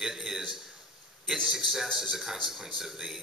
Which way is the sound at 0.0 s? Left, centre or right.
Centre.